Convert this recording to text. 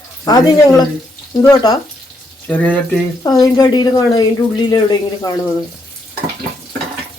ആദ്യം ഞങ്ങൾ എന്തുവാട്ടാ? ചെറിയ ചട്ടി. അതിന്റെ അടിയിൽ കാണും, അതിന്റെ ഉള്ളിൽ എവിടെയെങ്കിലും കാണുന്നത്.